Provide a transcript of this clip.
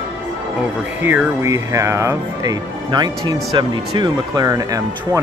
Over here we have a 1972 McLaren M20.